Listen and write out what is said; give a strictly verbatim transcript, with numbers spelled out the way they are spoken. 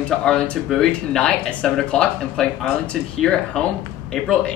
To Arlington Bowie tonight at seven o'clock and playing Arlington here at home April eighth.